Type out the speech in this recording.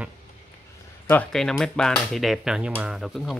Rồi cây 5m3 này thì đẹp nè, nhưng mà độ cứng không.